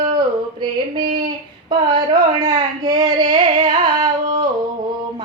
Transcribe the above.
પ્રેમે પરોણા ઘેરે આવો.